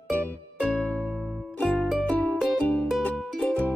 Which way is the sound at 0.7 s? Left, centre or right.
Left.